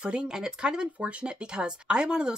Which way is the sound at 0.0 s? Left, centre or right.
Centre.